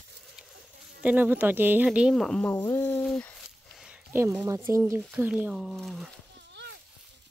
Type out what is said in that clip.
Tên nó vừa tỏ chị đi mọ màu đi mọ mà xin như cơ liò.